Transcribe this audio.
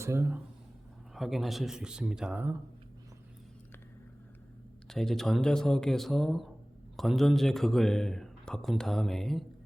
확인하실 수 있습니다. 자, 이제 전자석에서 건전지의 극을 바꾼 다음에